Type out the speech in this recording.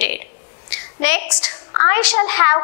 Next, I shall have.